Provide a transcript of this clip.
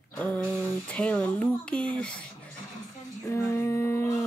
Taylor Lucas.